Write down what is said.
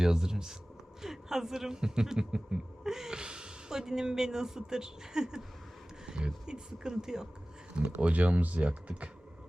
Hazır mısın? Hazırım. Odin'im beni ısıtır. Evet. Hiç sıkıntı yok. Ocağımızı yaktık.